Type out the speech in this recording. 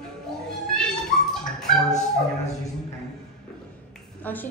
Of course, Hannah's using paint. Oh, she